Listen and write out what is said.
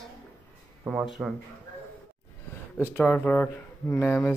Thomas Star Trek Nemesis.